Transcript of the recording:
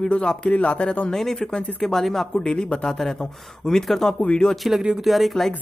Videos आपके लिए लाता रहता हूँ, नई नई फ्रिक्वेंसीज के बारे में आपको डेली बताता रहता हूँ। उम्मीद करता हूँ आपको वीडियो अच्छी लग रही होगी, तो यार एक लाइक।